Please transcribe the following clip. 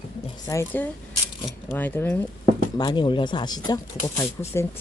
네, 사이즈, 네, 와이드는 많이 올려서 아시죠? 9 곱하기 9cm.